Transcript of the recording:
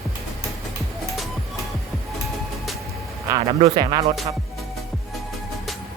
เดี๋ยวมาดูแสงหน้ารถครับ